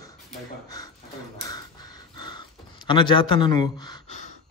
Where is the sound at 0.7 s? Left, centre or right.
Centre.